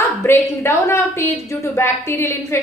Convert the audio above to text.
Breaking down of teeth due to bacterial infection.